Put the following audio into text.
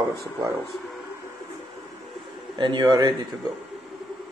Supply also. And you are ready to go.